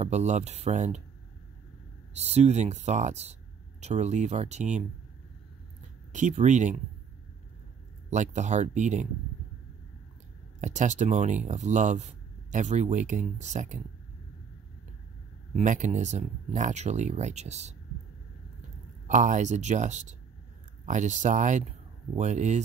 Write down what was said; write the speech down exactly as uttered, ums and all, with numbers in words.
Beloved friend. Soothing thoughts to relieve our team. Keep reading, like the heart beating. A testimony of love every waking second. Mechanism naturally righteous. Eyes adjust. I decide what is.